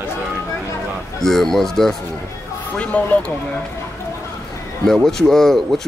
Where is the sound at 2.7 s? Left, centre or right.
Centre.